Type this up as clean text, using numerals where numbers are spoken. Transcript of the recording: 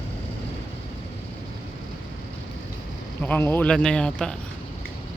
Mukhang uulan na yata.